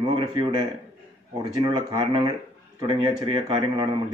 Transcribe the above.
ഡെമോഗ്രഫിയുടെ ഒറിജിനുള്ള കാരണങ്ങൾ തുടങ്ങിയ ചെറിയ കാര്യങ്ങളാണ് നമ്മൾ.